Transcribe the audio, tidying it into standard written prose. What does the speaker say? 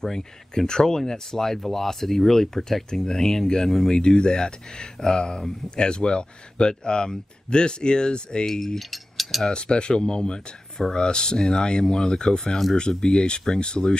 Spring, controlling that slide velocity, really protecting the handgun when we do that as well. But this is a special moment for us, and I am one of the co-founders of BHSpring Solutions.